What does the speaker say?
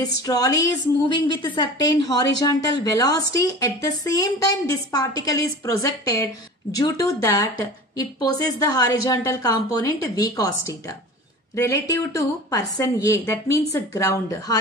This trolley is moving with a certain horizontal velocity. At the same time, this particle is projected. Due to that, it possesses the horizontal component V cos theta. Relative to person A, that means ground.